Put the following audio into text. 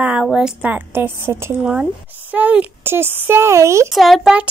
Flowers that they're sitting on. So to say, so.